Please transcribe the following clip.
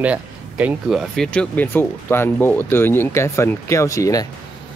Đây ạ, cánh cửa phía trước bên phụ toàn bộ từ những cái phần keo chỉ này.